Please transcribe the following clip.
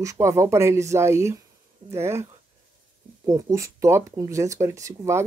Busca o aval para realizar aí, né? Concurso top com 245 vagas.